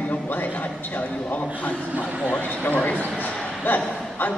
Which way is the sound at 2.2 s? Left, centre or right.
Left.